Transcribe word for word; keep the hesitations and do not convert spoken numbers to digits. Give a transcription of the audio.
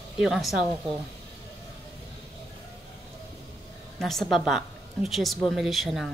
Yung asawa ko, nasa baba, which is bumili siya ng